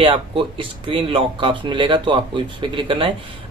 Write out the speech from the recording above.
आपको screen lock का option मिलेगा, तो आपको इस पर क्लिक करना है।